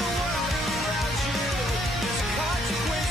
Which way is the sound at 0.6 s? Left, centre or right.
Centre.